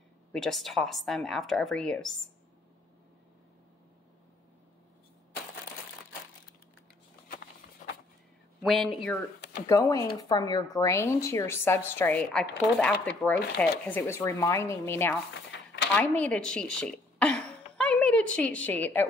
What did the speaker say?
We just toss them after every use. When you're going from your grain to your substrate, I pulled out the grow kit because it was reminding me now, I made a cheat sheet. I made a cheat sheet at